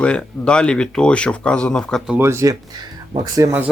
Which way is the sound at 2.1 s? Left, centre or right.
Right.